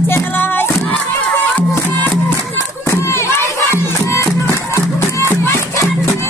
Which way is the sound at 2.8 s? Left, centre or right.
Left.